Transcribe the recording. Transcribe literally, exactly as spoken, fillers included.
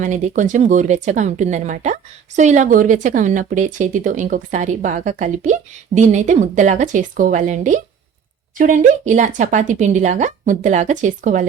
అనేది కొంచెం గోరువెచ్చగా ఉంటుందన్నమాట. సో ఇలా గోరువెచ్చగా ఉన్నప్పుడే చేతితో ఇంకొకసారి బాగా కలిపి దీన్నైతే ముద్దలాగా చేసుకోవాలండి. చూడండి, ఇలా చపాతీ పిండిలాగా ముద్దలాగా చేసుకోవాలి.